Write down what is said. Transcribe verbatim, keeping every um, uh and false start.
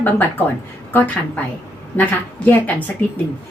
บำบัดก่อนก็ทานไปนะคะ แยกกันสักนิดหนึ่ง